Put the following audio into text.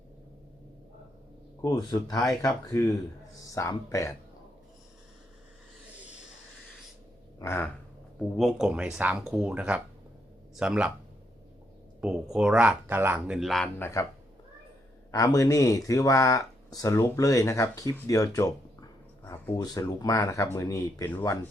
คู่สุดท้ายครับคือ 38 ปูวงกลมให้3คู่นะครับ สำหรับ ปู่โคราชตารางเงินล้านนะครับ มือนี่ถือว่าสรุปเลยนะครับ คลิปเดียวจบ ปูสรุปมานะครับ มือนี้เป็นวัน